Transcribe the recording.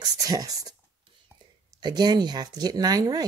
Test. Again, you have to get 9 right.